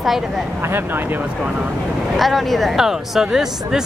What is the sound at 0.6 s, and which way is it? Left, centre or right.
Speech, right.